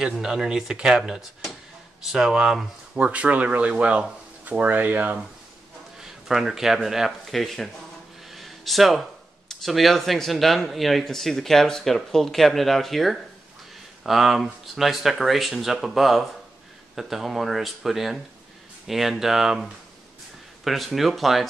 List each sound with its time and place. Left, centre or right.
0.0 s speech: centre
3.0 s speech: right
5.9 s speech: centre
8.3 s a sound: centre
9.5 s speech: centre
20.6 s speech: centre